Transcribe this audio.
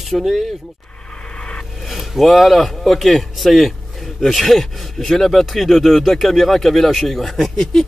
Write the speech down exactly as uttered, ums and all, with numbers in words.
Voilà, ok, ça y est. J'ai la batterie de, de, de la caméra qui avait lâché, quoi.